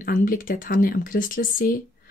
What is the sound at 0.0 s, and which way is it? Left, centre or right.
Speech, left.